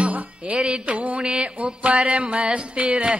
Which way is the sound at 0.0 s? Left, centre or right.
Right.